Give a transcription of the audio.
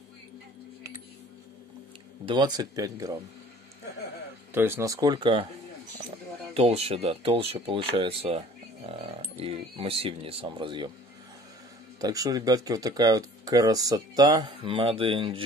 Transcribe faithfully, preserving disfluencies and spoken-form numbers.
двадцать пять грамм. То есть насколько толще, да, толще получается э, и массивнее сам разъем. Так что, ребятки, вот такая вот красота Made in.